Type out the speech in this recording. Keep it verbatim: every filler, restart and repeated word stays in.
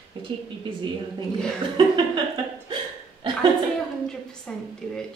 We keep you busy, I think. Yeah. I'd say a hundred percent do it.